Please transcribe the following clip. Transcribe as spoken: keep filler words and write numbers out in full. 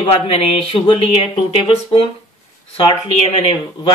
बाद मैंने शुगर ली है to table spoon, salt लिया मैंने।